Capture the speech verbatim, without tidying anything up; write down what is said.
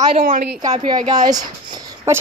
I don't want to get copyright, guys. My